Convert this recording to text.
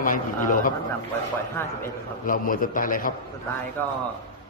มาณกี่กิโลครับ น้ำหนักปล่อยๆ51ครับ เรามวยสไตล์อะไรครับ สไตล์ก็